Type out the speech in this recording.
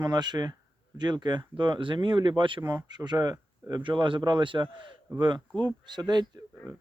Наші бджілки до зимівлі. Бачимо, що вже бджола зібралася в клуб, сидить.